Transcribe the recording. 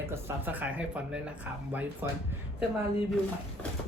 กด subscribe ให้ฟอนต์ด้วยนะครับไว้ฟอนต์จะมารีวิวใหม่